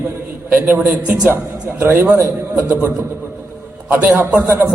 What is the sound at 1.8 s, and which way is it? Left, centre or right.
Speech, right.